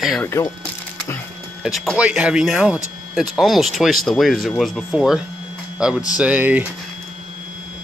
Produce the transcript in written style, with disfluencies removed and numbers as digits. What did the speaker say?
There we go. It's quite heavy now. It's almost twice the weight as it was before. I would say.